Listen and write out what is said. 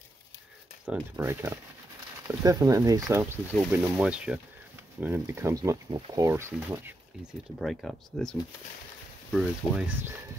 Starting to break up. But definitely starts absorbing the moisture and it becomes much more porous and much easier to break up. So there's some brewer's waste.